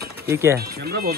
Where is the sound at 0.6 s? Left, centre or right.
Right.